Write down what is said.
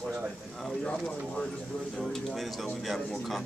Being as though we got more confidence.